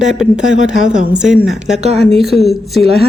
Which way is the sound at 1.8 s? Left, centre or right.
Right.